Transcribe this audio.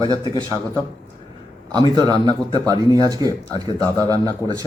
বাজার থেকে স্বাগতম। আমি তো রান্না করতে পারিনি আজকে, আজকে দাদা রান্না করেছে।